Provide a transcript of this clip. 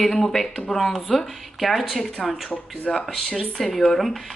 Bu Back to Bronze'u gerçekten çok güzel. Aşırı seviyorum.